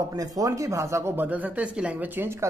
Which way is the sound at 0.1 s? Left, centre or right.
Right.